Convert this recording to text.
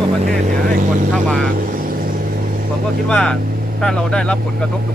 ประเทศเนี่ยให้คนเข้ามา ผมก็คิดว่าถ้าเราได้รับผลกระทบตรง